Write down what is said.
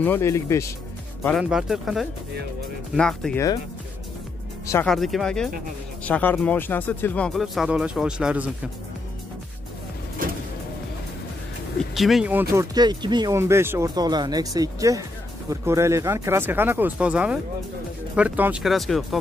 055. Variant barter qanday? Yo'q, variant. Naqdiga. Shaharnikimi aka? Shaharning mashinasi, telefon qilib savdolashib olishlaringiz mumkin. 2014 ga 2015 o'rtoqlar, Nexia 2 bir ko'raylik qani, kraska qanaqa o'zi, tozami? Bir tomchi kraska yo'q.